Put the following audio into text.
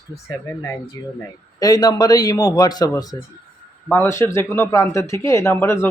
27909। এই নাম্বারে imo WhatsApp আছে। বাংলাদেশের যে কোনো প্রান্তের থেকে এই নাম্বারে।